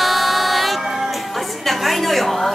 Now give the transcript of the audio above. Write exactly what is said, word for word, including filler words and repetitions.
足長いのよ。